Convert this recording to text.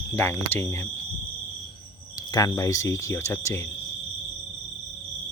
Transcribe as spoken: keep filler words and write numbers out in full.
ด่างจริงๆนะครับ การใบสีเขียวชัดเจน